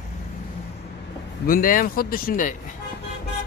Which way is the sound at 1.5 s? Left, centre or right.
Left.